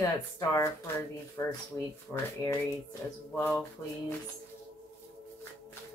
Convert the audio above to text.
That star for the first week for Aries as well, please.